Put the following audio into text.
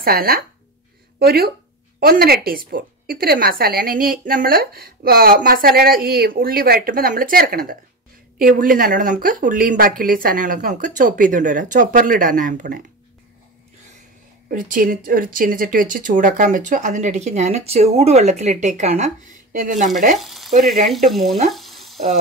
മസാല ഒരു 1.5 ടീസ്പൂൺ. ഇത്രയും മസാലയാണ് ഇനി നമ്മൾ മസാലയുടെ ഈ ഉള്ളി വഴറ്റുമ്പോൾ നമ്മൾ ചേർക്കണത്. ഈ ഉള്ളി നല്ലോണം നമുക്ക് ഉള്ളിയും ബാക്കിയുള്ള ഈ സാധനങ്ങളൊക്കെ നമുക്ക് ചോപ്പ് ചെയ്തുകൊണ്ട് വരാം. ചോപ്പറിലിടാനാണ് പോണേ. ഒരു ചീനച്ചട്ടി വെച്ച് ചൂടാക്കാൻ വെച്ചു. അതിന്റെ ഇടയ്ക്ക് ഞാൻ ചൂടുവെള്ളത്തിലിട്ടേക്കാണ്. ഇത് നമ്മുടെ ഒരു 2-3